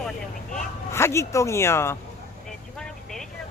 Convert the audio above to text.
학익동이요. 네, 중간에 혹시 내리시는